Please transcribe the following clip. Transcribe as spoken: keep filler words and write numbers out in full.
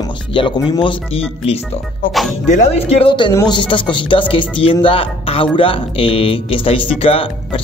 Ya lo comimos y listo. Ok, del lado izquierdo tenemos estas cositas que es tienda, aura, eh, estadística.